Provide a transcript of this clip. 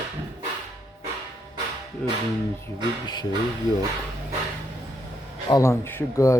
Gördüğünüz gibi bir şey yok. Alan kişi gayet.